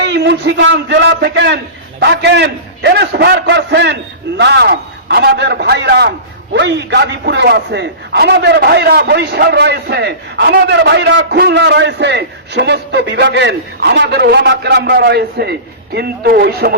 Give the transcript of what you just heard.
এই মুন্সিগঞ্জ জেলা থেকে তাকে ট্রান্সফার করছেন না। আমাদের ভাইরা ওই গাজীপুরেও আছে, আমাদের ভাইরা বরিশাল রয়েছে, আমাদের ভাইরা খুলনা রয়েছে, সমস্ত বিভাগের আমাদের ওলামা কেরামরা রয়েছে। কিন্তু ওই সমস্ত।